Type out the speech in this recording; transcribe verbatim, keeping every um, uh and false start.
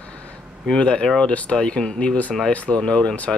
Remove that arrow, just uh, you can leave us a nice little note inside.